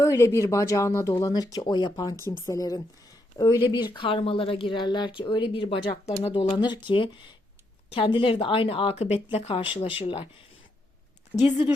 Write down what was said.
Öyle bir bacağına dolanır ki o yapan kimselerin. Öyle bir karmalara girerler ki, öyle bir bacaklarına dolanır ki kendileri de aynı akıbetle karşılaşırlar. Gizli.